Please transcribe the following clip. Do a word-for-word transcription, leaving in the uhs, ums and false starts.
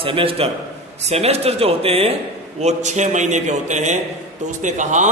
Semester. Semester जो होते हैं वो छह महीने के होते हैं। तो उसने कहा।